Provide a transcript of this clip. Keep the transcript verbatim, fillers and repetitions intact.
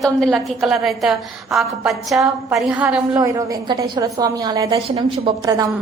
తొమ్మిది. Lucky colour అయితే ఆకుపచ్చ. పరిహారంలో ఈరోజు వెంకటేశ్వర స్వామి ఆలయ దర్శనం శుభప్రదం.